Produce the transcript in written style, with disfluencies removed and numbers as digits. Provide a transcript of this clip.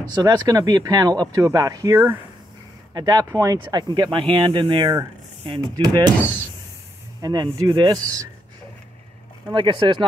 So that's going to be a panel up to about here. At that point, I can get my hand in there and do this, and then do this. And like I said, it's not